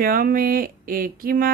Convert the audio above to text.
में एक ही।